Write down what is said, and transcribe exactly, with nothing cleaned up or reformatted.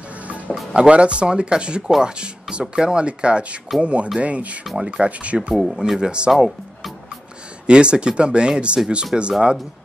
Agora são alicates de corte. Se eu quero um alicate com mordente, um alicate tipo universal, esse aqui também é de serviço pesado.